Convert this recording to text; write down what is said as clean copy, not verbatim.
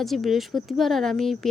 আজ বৃহস্পতিবার আর আমি এই।